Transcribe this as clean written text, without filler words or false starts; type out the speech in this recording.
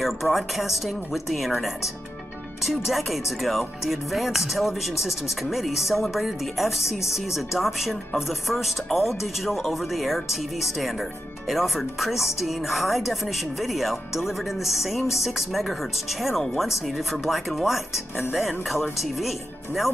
Broadcasting with the Internet. 2 decades ago, the Advanced Television Systems Committee celebrated the FCC's adoption of the first all-digital over-the-air TV standard. It offered pristine, high-definition video delivered in the same 6 megahertz channel once needed for black and white, and then color TV. Now.